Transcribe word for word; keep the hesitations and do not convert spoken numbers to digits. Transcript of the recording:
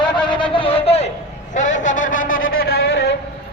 विनंती होतोय, सर्व समाज बांधव ड्रायव्हर आहे.